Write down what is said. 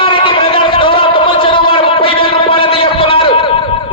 Reddy brothers గౌరవ తుమ్మల చెరువు వారు 30,000 రూపాయలు అందజేస్తున్నారు.